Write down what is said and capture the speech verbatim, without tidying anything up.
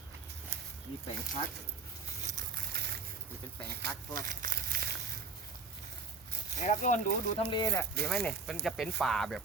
มีแปลงพัก นี่เป็นแปลงพักครับ นี่ครับทุกคนดูดูทำเลเนี่ยเห็นไหมเนี่ยมันจะเป็นป่าแบบ